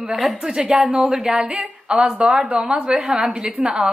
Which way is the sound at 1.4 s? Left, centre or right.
Right.